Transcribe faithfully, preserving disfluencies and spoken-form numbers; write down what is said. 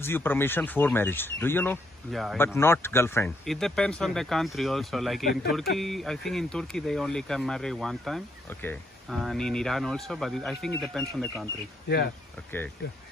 You permission for marriage. Do you know? But Yeah, I know. Not girlfriend. It depends on the country also. Like in Turkey, I think in Turkey they only can marry one time, Okay. and in Iran also. But it, I think it depends on the country. Yeah. Okay.